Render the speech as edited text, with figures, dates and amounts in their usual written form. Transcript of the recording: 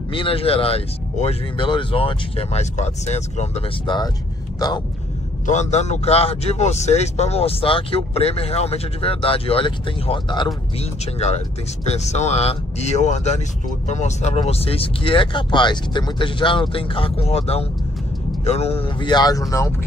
Minas Gerais. Hoje vim em Belo Horizonte, que é mais 400 quilômetros da minha cidade. Então, tô andando no carro de vocês para mostrar que o prêmio realmente é de verdade. E olha que tem roda aro 20, hein, galera? Tem suspensão A. E eu andando isso tudo para mostrar para vocês que é capaz. Que tem muita gente, ah, não tem carro com rodão, eu não viajo não, porque